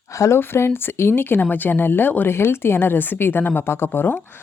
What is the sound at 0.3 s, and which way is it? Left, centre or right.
A woman's voice, left.